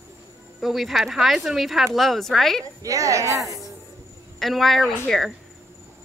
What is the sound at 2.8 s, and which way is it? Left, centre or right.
Speech, right.